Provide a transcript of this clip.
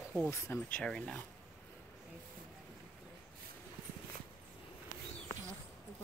Whole cemetery now.